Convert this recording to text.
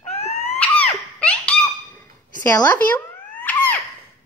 Say I love you.